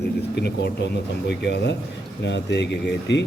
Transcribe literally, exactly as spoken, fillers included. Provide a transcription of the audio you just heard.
ഡിസ്കിന് കോട്ടമൊന്നും സംഭവിക്കാതെ ഇതിനകത്തേക്ക് കയറ്റി.